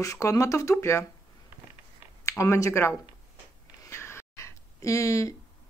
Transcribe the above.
Łóżku, on ma to w dupie. On będzie grał. I